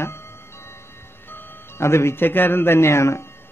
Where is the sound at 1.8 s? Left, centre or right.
Left.